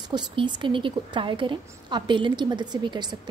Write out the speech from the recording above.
इसको स्क्वीज़ करने की ट्राई करें, आप बेलन की मदद से भी कर सकते हैं।